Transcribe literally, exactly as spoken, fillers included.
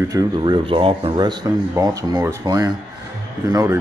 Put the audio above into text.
YouTube, the ribs are off and resting. Baltimore is playing. You know they.